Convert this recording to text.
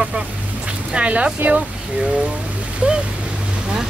I love you. Cute.